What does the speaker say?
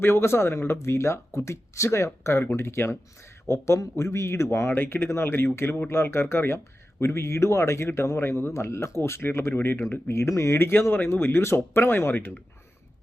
ഉപയോഗ സാധനങ്ങളുടെ വില കുതിച്ച് കയറിക്കൊണ്ടിരിക്കുകയാണ്. ഒപ്പം ഒരു വീട് വാടകയ്ക്ക് എടുക്കുന്ന ആൾക്കാർ, UK പോയിട്ടുള്ള ആൾക്കാർക്ക് അറിയാം, ഒരു വീട് വാടകയ്ക്ക് കിട്ടുക എന്ന് പറയുന്നത് നല്ല കോസ്റ്റ്ലി ആയിട്ടുള്ള പരിപാടിയായിട്ടുണ്ട്. വീട് മേടിക്കുക എന്ന് പറയുന്നത് വലിയൊരു സ്വപ്നമായി മാറിയിട്ടുണ്ട്.